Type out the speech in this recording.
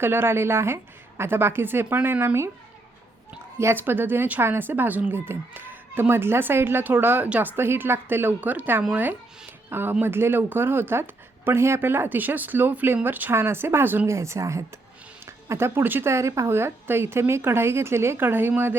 Colour आलेला आहे. आता बाकीचे पण आहे ना मी याच पद्धतीने छान असे भाजून घेते. तर मधल्या साईडला थोडं जास्त हीट लागते लवकर, त्यामुळे मधले लवकर होतात, पण हे आपल्याला अतिशय स्लो फ्लेमवर छान असे भाजून घ्यायचे आहेत. आता पुढची तयारी पाहूयात. तर इथे मी कढई घेतलेली आहे. कढईमध्ये